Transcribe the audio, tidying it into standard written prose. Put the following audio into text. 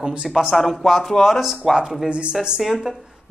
Como se passaram 4 horas, 4 vezes 60,